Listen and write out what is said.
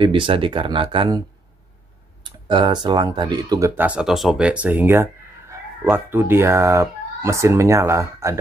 Bisa dikarenakan selang tadi itu getas atau sobek, sehingga waktu dia mesin menyala ada